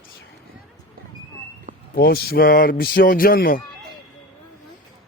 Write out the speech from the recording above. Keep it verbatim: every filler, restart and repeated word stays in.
Boş ver. Bir şey oynayacaksın mı?